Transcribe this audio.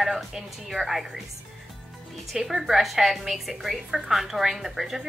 Into your eye crease. The tapered brush head makes it great for contouring the bridge of